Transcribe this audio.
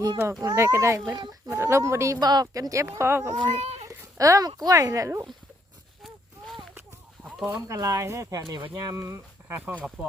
ดีบอกมันได้ก็ได้เบิดมันอารมณ์บ่ดีบอกจนเจ็บคอก็บ่เออมากล้วยแหละลูก กระป๋อมกันลายเนี่ยแถวนี้วัดยามหาของกระป๋อ